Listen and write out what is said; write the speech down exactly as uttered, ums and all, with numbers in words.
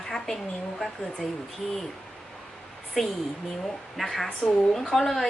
ถ้าเป็นนิ้วก็คือจะอยู่ที่ สี่ นิ้วนะคะ สูงเขาเลย